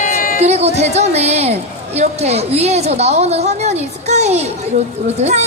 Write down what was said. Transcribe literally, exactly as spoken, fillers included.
그리고 대전에 이렇게 위에서 나오는 화면이 스카이 로- 로드?